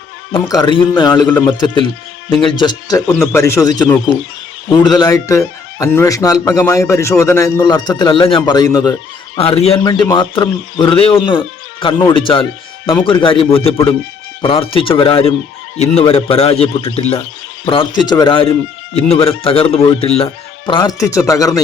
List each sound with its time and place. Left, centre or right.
0.3 s speech: centre